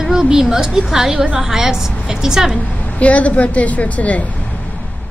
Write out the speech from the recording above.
Will be mostly cloudy with a high of 57. Here are the birthdays for today.